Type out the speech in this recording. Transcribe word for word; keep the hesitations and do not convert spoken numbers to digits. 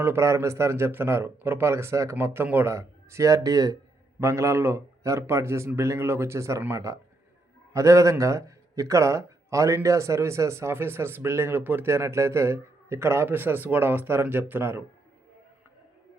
ప్రారంభిస్తారని చెప్తున్నారు. పురపాలక శాఖ మొత్తం కూడా సిఆర్డిఏ బంగ్లాల్లో ఏర్పాటు చేసిన బిల్డింగ్లోకి వచ్చేసారనమాట. అదేవిధంగా ఇక్కడ all India services officers బిల్డింగ్లు పూర్తి అయినట్లయితే ఇక్కడ ఆఫీసర్స్ కూడా వస్తారని చెప్తున్నారు.